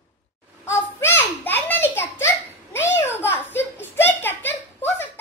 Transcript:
और friend, diagonally capture नहीं होगा, सिर्फ स्ट्रेट कैप्चर हो सकता।